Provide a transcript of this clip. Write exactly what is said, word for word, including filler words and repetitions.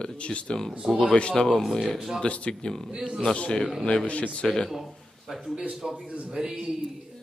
чистым гуру Вайшнава, мы достигнем нашей наивысшей цели. But today's topic is very.